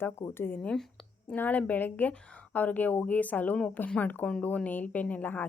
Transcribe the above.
ಕೂತಿದ್ದೀನಿ. ನಾಳೆ ಬೆಳಗ್ಗೆ ಅವ್ರಿಗೆ ಹೋಗಿ ಸಲೂನ್ ಓಪನ್ ಮಾಡಿಕೊಂಡು ನೇಲ್ ಪೇಂಟ್ ಎಲ್ಲ ಹಾಕಿ.